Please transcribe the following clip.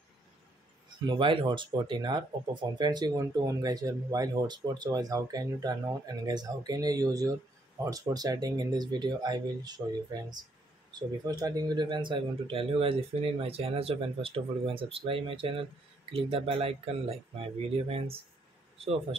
Mobile hotspot in our Oppo phone. Friends, you want to on guys your mobile hotspot, so guys how can you turn on and guys how can you use your hotspot setting? In this video I will show you friends. So before starting video friends, I want to tell you guys, if you need my channel, so friends first of all go and subscribe my channel, click the bell icon, like my video friends. So first